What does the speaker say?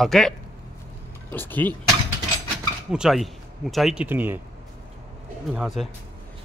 आके इसकी ऊंचाई कितनी है यहाँ से।